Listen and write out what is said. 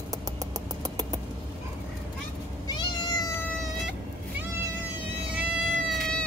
(no speech)